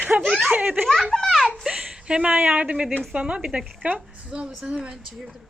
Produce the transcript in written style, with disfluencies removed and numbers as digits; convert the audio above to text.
Tabii ki ederim. Hemen yardım edeyim sana. Bir dakika. Suzan abla, sen hemen çekebilirim.